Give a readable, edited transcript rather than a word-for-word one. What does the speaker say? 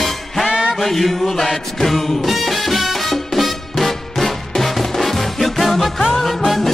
Have a Yule that's cool. He'll come a-calling when the